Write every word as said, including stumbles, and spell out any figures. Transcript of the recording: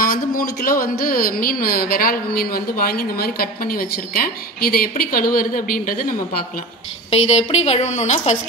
நான் வந்து மூணு கிலோ வந்து மீன், விரால் மீன் வந்து வாங்கி இந்த மாதிரி கட் பண்ணி வச்சுருக்கேன். இதை எப்படி கழுவுறது அப்படின்றது நம்ம பார்க்கலாம். இப்போ இதை எப்படி கழுவணும்னா, ஃபஸ்ட்